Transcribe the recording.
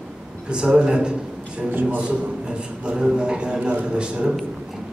Kısa ve net. Sevgili basın mensupları ve değerli arkadaşlarım.